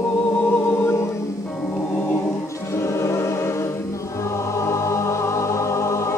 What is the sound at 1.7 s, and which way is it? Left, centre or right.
Choir, left.